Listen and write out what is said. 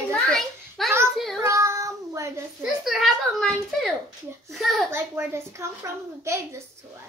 Mine too. From? Where does it? Sister, how about mine too? Yeah. Like, where does it come from? Who gave this to us?